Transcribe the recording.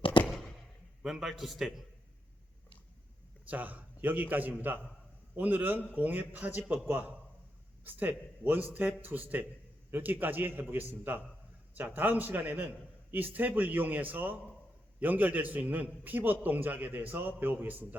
왼발 two step. 자, 여기까지입니다. 오늘은 공의 파지법과 스텝, one step, two step 여기까지 해보겠습니다. 자, 다음 시간에는 이 스텝을 이용해서 연결될 수 있는 피벗 동작에 대해서 배워보겠습니다.